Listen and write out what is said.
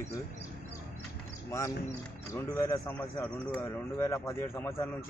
మనం 2000 సంవత్సరం 2017 సంవత్సరాల నుంచి.